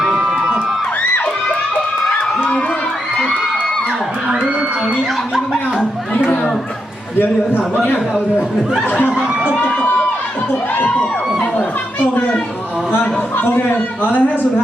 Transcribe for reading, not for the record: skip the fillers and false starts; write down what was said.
ไม่เอาด้วย เอาไม่เอาด้วยเอานี้อันนี้ก็ไม่เอาอันนี้ก็ไม่เอา เดี๋ยวเดี๋ยวถามว่าเอาเถอะ โอเค อ่ะโอเคเอาละฮะสุดท้าย